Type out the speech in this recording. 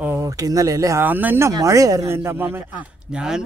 Okay, ഇന്നലെ അല്ലേ? അന്ന് തന്നെ മഴയായിരുന്നു എന്റെ അമ്മാമ്മ. ഞാൻ.